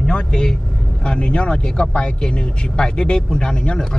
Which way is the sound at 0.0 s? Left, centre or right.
Centre.